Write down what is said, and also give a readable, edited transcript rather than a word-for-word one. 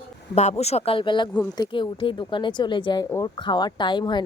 বাবু সকালবেলা ঘুম থেকে উঠেই দোকানে চলে যায়, ওর খাওয়ার টাইম হয় না।